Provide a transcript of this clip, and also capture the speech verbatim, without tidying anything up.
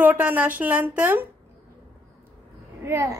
Wrote our national anthem?